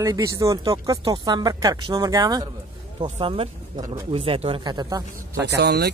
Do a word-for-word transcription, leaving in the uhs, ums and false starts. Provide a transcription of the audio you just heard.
Besh yuz o'n to'qqiz to'qson bir qirq shu nomergami? To'qson bir. Yo'q, bir o'zingiz aytavering qaytadan. To'qsonlik.